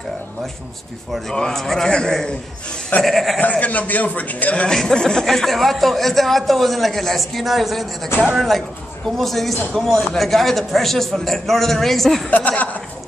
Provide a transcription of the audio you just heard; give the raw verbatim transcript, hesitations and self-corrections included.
Uh, mushrooms before they go into the cavern. That's gonna be unforgettable. Este vato, este vato was in like en la esquina, he was in the cavern, like, ¿cómo se dice? Como the guy, the Precious from the Lord of the Rings. He was like,